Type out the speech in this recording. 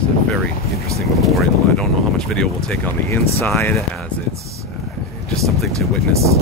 It's a very interesting memorial. I don't know how much video we'll take on the inside, as it's just something to witness.